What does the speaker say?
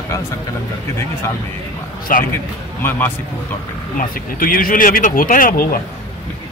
का संकलन करके देंगे साल में एक बार, साल में। लेकिन मासिक तौर पे। मासिक नहीं। तो यूजुअली अभी तक होता है, अब होगा?